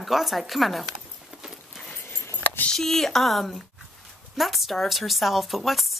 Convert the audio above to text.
Go outside. Come on now. She, not starves herself, but what's